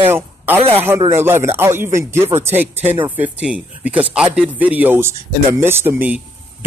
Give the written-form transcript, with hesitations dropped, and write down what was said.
Now, out of that 111, I'll even give or take 10 or 15 because I did videos in the midst of me